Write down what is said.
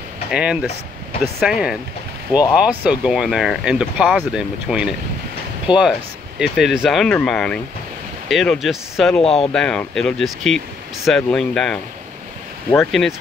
And the sand will also go in there and deposit in between it. Plus, if it is undermining, it'll just settle all down. It'll just keep settling down, working its